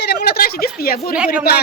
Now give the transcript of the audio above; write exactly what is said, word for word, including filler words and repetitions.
त्याच्यामुळे तर अशी दिसती गोरी गोरी.